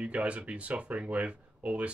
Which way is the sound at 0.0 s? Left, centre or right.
Right.